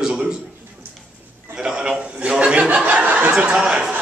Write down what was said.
A loser. I don't, you know what I mean? It's a tie.